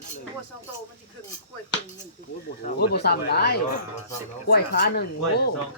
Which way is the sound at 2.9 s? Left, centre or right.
Left.